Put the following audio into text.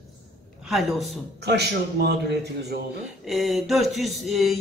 Hal olsun. Kaç liralık mağduriyetiniz oldu? 400.